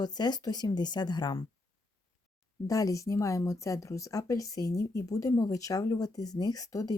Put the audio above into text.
Це 170 грам. Далі знімаємо цедру з апельсинів і будемо вичавлювати з них 190